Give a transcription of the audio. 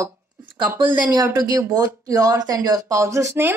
couple, then you have to give both yours and your spouse's name.